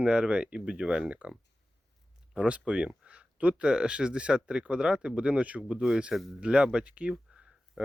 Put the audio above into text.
Нерви і будівельникам. Розповім. Тут 63 квадрати, будиночок будується для батьків.